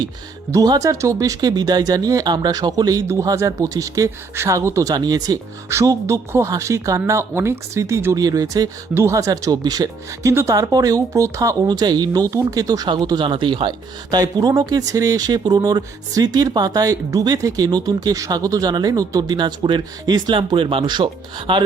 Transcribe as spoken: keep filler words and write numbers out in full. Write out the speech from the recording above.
দু হাজার চব্বিশকে বিদায় জানিয়ে আমরা সকলেই দু হাজার পঁচিশকে স্বাগত জানিয়েছি। সুখ, দুঃখ, হাসি, কান্না, অনেক স্মৃতি জড়িয়ে রয়েছে দু হাজার চব্বিশের। কিন্তু তারপরেও প্রথা অনুযায়ী নতুনকে তো স্বাগত জানাতেই হয়। তাই পুরনোকে ছেড়ে এসে পুরনোর স্মৃতির পাতায় ডুবে থেকে নতুনকে স্বাগত জানালেন উত্তর দিনাজপুরের ইসলামপুরের মানুষও। আর।